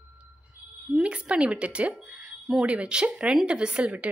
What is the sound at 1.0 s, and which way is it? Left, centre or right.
A woman's voice, right.